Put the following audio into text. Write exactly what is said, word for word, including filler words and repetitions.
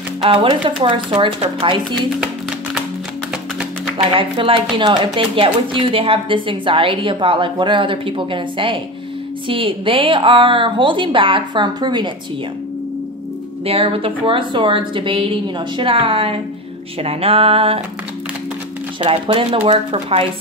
Uh, what is the Four of Swords for Pisces? Like, I feel like, you know, if they get with you, they have this anxiety about, like, what are other people gonna say? See, they are holding back from proving it to you. They're with the Four of Swords debating, you know, should I? Should I not? Should I put in the work for Pisces?